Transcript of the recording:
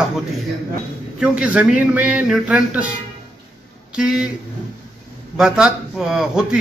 होती है, क्योंकि ज़मीन में न्यूट्रिएंट्स की बात होती।